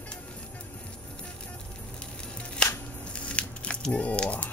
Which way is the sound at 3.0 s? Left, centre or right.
Centre.